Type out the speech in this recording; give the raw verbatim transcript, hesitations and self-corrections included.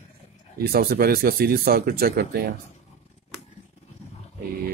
ये सबसे पहले इसका series circuit check करते हैं। ये।